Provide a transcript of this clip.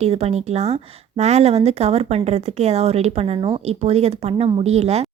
இது பண்ணிக்கலாம். மேலே வந்து கவர் பண்ணுறதுக்கு ஏதாவது ரெடி பண்ணணும். இப்போதைக்கு அது பண்ண முடியல.